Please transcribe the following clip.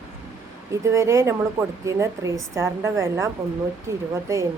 ഇതുവരെ നമ്മൾ കൊടുത്തിരുന്ന 3 സ്റ്റാറിന്റെ വില 320.